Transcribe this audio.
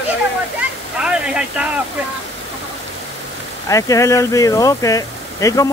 Ay, ahí estaba, pues. Es que se le olvidó que es como.